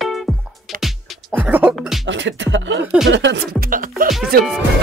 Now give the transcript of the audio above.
아, 됐다. 됐다. 이 정도.